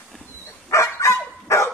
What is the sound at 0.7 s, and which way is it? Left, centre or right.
Dog, left.